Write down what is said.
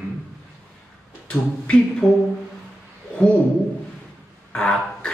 To people who are.